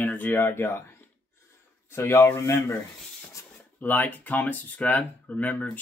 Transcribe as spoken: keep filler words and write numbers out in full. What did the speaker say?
Energy I got. So y'all remember, like, comment, subscribe. Remember,